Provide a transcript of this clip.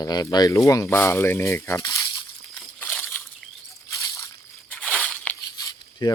ใบร่วงบานเลยนี่ครับ